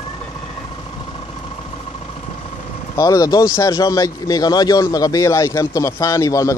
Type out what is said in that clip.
Hallod, a Don Serzsan megy még a nagyon, meg a Béláik, nem tudom, a Fánival, meg